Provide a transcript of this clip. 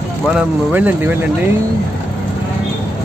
మనం వెళ్ళండి వెళ్ళండి.